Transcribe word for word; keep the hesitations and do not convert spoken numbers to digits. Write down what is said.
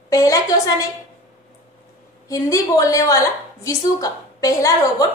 पहला क्वेश्चन है, हिंदी बोलने वाला विश्व का पहला रोबोट।